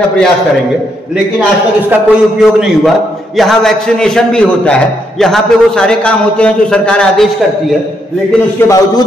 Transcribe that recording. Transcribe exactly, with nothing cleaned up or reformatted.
का प्रयास करेंगे, लेकिन आज तक इसका कोई उपयोग नहीं हुआ। यहाँ वैक्सीनेशन भी होता है, यहाँ पे वो सारे काम होते हैं जो सरकार आदेश करती है, लेकिन उसके बावजूद।